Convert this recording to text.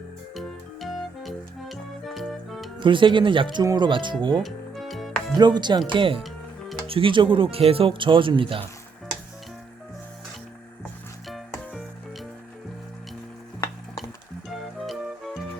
불세기는 약중으로 맞추고 눌러붙지 않게 주기적으로 계속 저어줍니다.